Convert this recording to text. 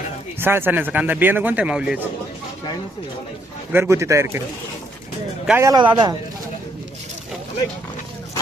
साळसाण्याचा कांदा. बियाणं कोणतं आहे माऊली याचं? घरगुती तयार केलं. काय गेला दादा?